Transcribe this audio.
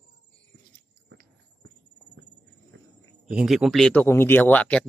Hindi kumpleto kung hindi ako aakyat.